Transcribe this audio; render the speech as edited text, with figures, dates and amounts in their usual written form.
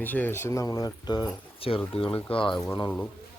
ശേഷം നമ്മൾ നട്ട ചെറുതുകളൊക്കെ ആവണുള്ളൂ.